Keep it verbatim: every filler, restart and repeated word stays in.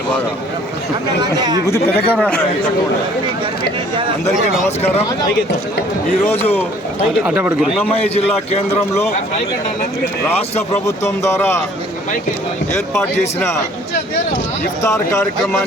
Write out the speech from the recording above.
బాగా ఈ బుద్ధి పెద్ద కెమెరా. అందరికీ నమస్కారం. ఈరోజు అన్నమయ్య జిల్లా కేంద్రంలో రాష్ట్ర ప్రభుత్వం ద్వారా ఏర్పాటు చేసిన ఇఫ్తార్ కార్యక్రమాన్ని.